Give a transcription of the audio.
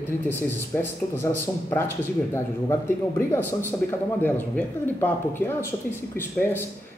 36 espécies, todas elas são práticas de verdade. O advogado tem a obrigação de saber cada uma delas. Não vem aquele papo que só tem 5 espécies.